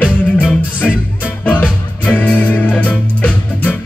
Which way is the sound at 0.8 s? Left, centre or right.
Centre.